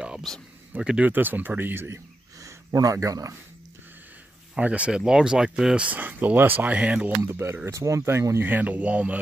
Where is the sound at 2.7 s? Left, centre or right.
Right.